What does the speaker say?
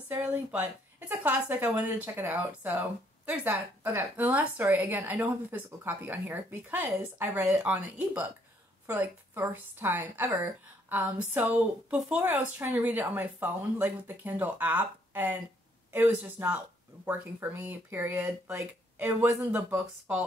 Necessarily, but it's a classic. I wanted to check it out, so there's that. Okay, and the last story, again, I don't have a physical copy on here because I read it on an ebook for like the first time ever. So before I was trying to read it on my phone, like with the Kindle app, and it was just not working for me, period. Like, it wasn't the book's fault.